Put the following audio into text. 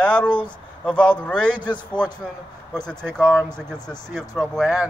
Battles of outrageous fortune, or to take arms against the sea of trouble and